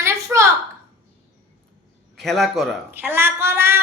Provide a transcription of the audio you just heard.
মানে ফ্রক। খেলা করা। খেলা করা।